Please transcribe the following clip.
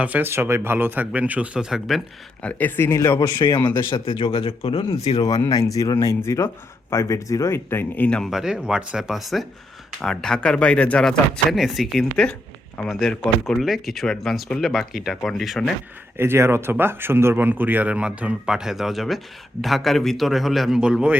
হাফেজ, সবাই ভালো থাকবেন, সুস্থ থাকবেন। আর এসি নিলে অবশ্যই আমাদের সাথে যোগাযোগ করুন 01909058089 এই নাম্বারে হোয়াটসঅ্যাপ আছে। আর ঢাকার বাইরে যারা চাচ্ছেন এসি কিনতে, আমাদের কল করলে কিছু অ্যাডভান্স করলে বাকিটা কন্ডিশনে এজিআর অথবা সুন্দরবন কুরিয়ারের মাধ্যমে পাঠিয়ে দেওয়া যাবে। ঢাকার ভিতরে হলে আমি বলবো।